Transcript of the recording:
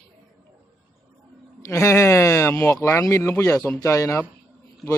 หมวกร้านมินลุงผู้ใหญ่สมใจนะครับ